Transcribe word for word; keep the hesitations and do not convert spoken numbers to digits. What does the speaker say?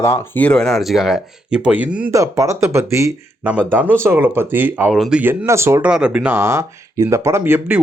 தான் ஹீரோயினாக நடிச்சிருக்காங்க. இப்போ இந்த படத்தை பற்றி நம்ம தனுஷ் அவர்களை பற்றி அவர் வந்து என்ன சொல்கிறார் அப்படின்னா, இந்த படம் எப்படி.